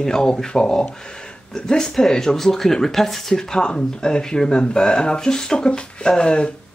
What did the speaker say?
It all before. This page I was looking at repetitive pattern, if you remember, and I've just stuck a